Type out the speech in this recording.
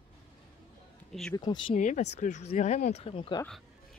Et je vais continuer parce que je vous ai rien montré encore.